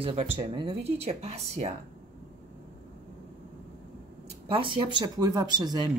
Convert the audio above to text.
Zobaczymy. No widzicie, pasja. Pasja przepływa przeze mnie.